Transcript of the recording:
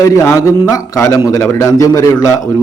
ആകുന്ന കാലം മുതൽ അവരുടെ അന്ത്യം വരെയുള്ള ഒരു